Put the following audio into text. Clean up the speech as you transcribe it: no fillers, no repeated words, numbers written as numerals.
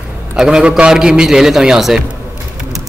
अगर मैं कोई कार की इमेज ले लेता हूँ यहाँ से।